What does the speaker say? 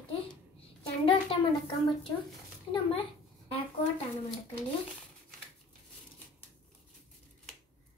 രണ്ടു വട്ടം മടക്കാൻ പറ്റും. ഇത് നമ്മൾ ബാക്കോട്ടാണ് മടക്കേണ്ടത്.